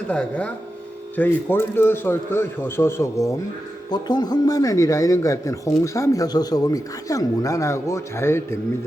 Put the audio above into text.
에다가 저희 골드솔트 효소소금, 보통 흑마늘이라 이런 거 할 때는 홍삼 효소소금이 가장 무난하고 잘 됩니다.